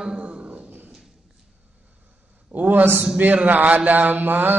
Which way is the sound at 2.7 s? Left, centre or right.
Right.